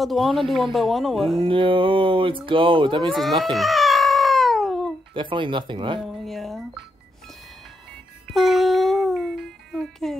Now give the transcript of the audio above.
Do I want to do one by one or what? No, it's gold. That means there's nothing. Definitely nothing, right? No, yeah. Okay.